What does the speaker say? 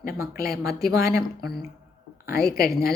എന്റെ മക്കളെ, മദ്യപാനം ആയിക്കഴിഞ്ഞാൽ.